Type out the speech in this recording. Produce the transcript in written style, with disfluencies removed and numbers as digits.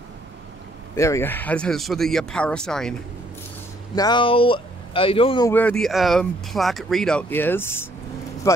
There we go. I just had to show the power sign. Now, I don't know where the plaque readout is, but